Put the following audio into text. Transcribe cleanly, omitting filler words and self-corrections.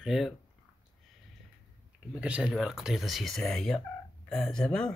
خير. كما كتشاهدوا على القطيطه شي ساعة هي. دابا.